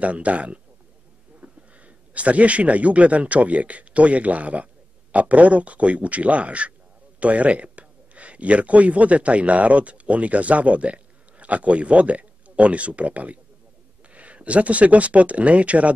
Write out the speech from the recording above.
Dan. Starješina i ugledan čovjek, to je glava, a prorok koji uči laž, to je rep. Jer koji vode taj narod, oni ga zavode, a koji vode, oni su propali. Zato se Gospod neće.